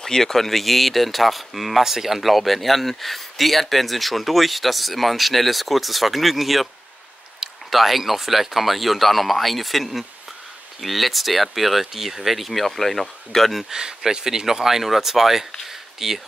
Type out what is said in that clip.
Hier können wir jeden Tag massig an Blaubeeren ernten. Die Erdbeeren sind schon durch. Das ist immer ein schnelles, kurzes Vergnügen hier. Da hängt noch, vielleicht kann man hier und da noch mal eine finden. Die letzte Erdbeere, die werde ich mir auch gleich noch gönnen. Vielleicht finde ich noch ein oder zwei. Die